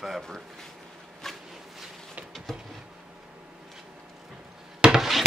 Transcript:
Fabric.